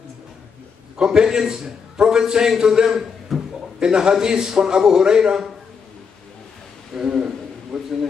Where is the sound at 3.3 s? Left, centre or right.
Centre.